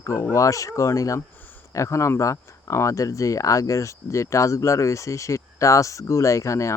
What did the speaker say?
একটু ওয়াশ করে নিলাম। এখন আমরা আমাদের যে আগের যে টাচগুলো রয়েছে সেই টাচগুলো এখানে।